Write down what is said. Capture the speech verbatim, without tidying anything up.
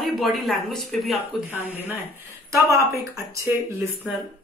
Body language पे भी आपको ध्यान देना है, तब आप एक अच्छे लिसनर।